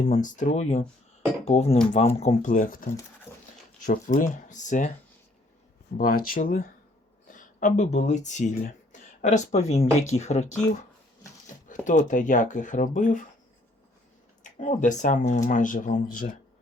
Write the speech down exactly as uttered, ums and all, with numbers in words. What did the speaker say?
Демонструю повним вам комплектом, щоб ви все бачили, аби були цілі. Розповім, яких років, хто та як їх робив. Ну, де саме я майже вам вже.